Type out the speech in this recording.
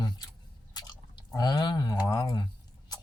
Wow.